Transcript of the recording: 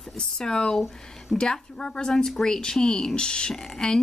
So death represents great change,